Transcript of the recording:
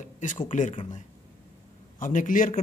इसको क्लियर करना है। आपने क्लियर कर।